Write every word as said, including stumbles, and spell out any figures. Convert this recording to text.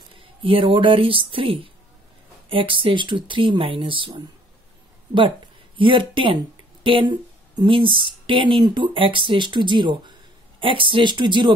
Here order is three, x raised to three minus one. But here ten, ten means ten into x raised to zero. X raised to zero.